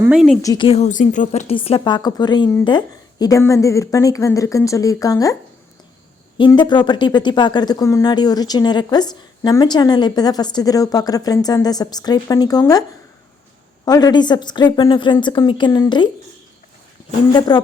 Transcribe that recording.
நம்ம இன்னைக்கு GK housing ப்ராப்பர்ட்டிஸில் பார்க்க போகிற இந்த இடம் வந்து விற்பனைக்கு வந்திருக்குன்னு சொல்லியிருக்காங்க. இந்த ப்ராப்பர்ட்டி பற்றி பார்க்குறதுக்கு முன்னாடி ஒரு சின்ன ரெக்வஸ்ட். நம்ம சேனலை இப்போ தான் ஃபஸ்ட்டு தடவை பார்க்குற ஃப்ரெண்ட்ஸாக இருந்தால் சப்ஸ்கிரைப் பண்ணிக்கோங்க. ஆல்ரெடி சப்ஸ்கிரைப் பண்ண ஃப்ரெண்ட்ஸுக்கு மிக்க நன்றி. இந்த